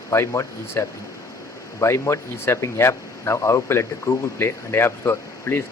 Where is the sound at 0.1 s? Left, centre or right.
Left.